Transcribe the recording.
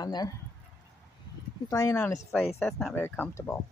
On there. He's laying on his face. That's not very comfortable.